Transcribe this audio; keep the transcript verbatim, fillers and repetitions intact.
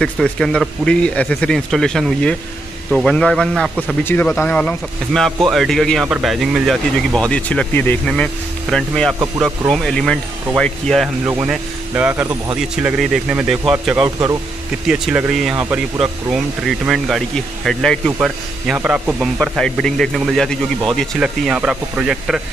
तो इसके अंदर पूरी एसेसरी इंस्टॉलेशन हुई है। तो one by one मैं आपको सभी चीज़ें बताने वाला हूँ। इसमें आपको अर्टिगा की यहाँ पर बैजिंग मिल जाती है जो कि बहुत ही अच्छी लगती है देखने में। फ्रंट में आपका पूरा Chrome element provide किया है हम लोगों ने लगाकर, तो बहुत ही अच्छी लग रही है देखने में। देखो आप चेकआउट करो कितनी अच्छी लग रही है। यहाँ पर ये पूरा क्रोम ट्रीटमेंट गाड़ी की हेडलाइट के ऊपर। यहाँ पर आपको bumper side bidding देखने को मिल जाती है जो कि बहुत ही अच्छी लगती है। यहाँ पर आपको प्रोजेक्टर।